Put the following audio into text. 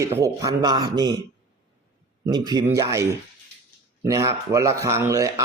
6,000 บาทนี่พิมพ์ใหญ่ นะครับวัดระฆังเลย